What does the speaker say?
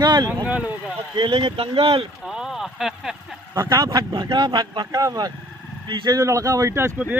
मंगल होगा। और खेलेंगे दंगल। भका भक भका भक भका भक। पीछे जो लड़का बैठा है इसको देख।